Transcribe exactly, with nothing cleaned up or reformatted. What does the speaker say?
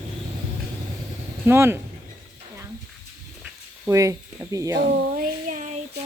นน ยัง คุยกับพี่เอียว โอ้ยยาย